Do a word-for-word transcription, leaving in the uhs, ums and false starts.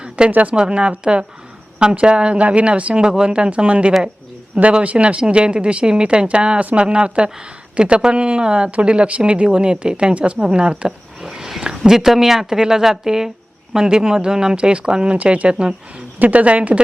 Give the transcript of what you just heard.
त्यांच्या स्मरणार्थ आमच्या गावी नरसिंह भगवंतांचं मंदिर आहे. दरवर्षी नरसिंह जयंती दिवशी मी त्यांच्या स्मरणार्थ तिथं पण अ, थोडी लक्ष्मी देऊन येते त्यांच्या स्मरणार्थ. जिथं मी यात्रेला जाते मंदिरमधून, आमच्या इस्कॉन म्हणजे ह्याच्यातून, तिथं जाईन तिथं.